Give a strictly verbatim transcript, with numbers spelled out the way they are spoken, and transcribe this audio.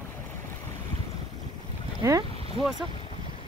예? 구워서?